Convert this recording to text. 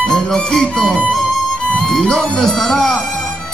El loquito. ¿Y dónde estará?